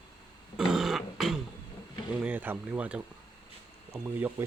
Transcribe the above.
ยังไม่ได้ทำนึกว่าจะเอามือยกไว้